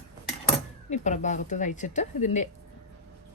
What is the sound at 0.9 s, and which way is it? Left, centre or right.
A woman's voice, centre.